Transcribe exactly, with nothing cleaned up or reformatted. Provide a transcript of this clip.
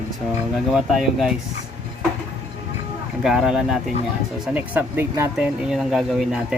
So gagawa tayo guys. Nag-aaralan natin yan. So sa next update natin, yun ang gagawin natin.